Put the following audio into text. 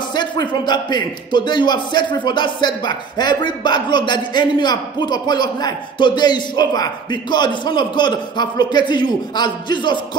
Set free from that pain. Today you are set free from that setback. Every bad luck that the enemy have put upon your life, today is over, because the Son of God have located you. As Jesus